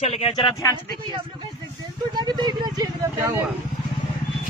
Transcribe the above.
चले गए, जरा ध्यान से देखिए। क्या हुआ?